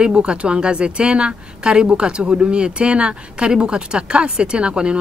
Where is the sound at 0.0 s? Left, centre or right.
Right.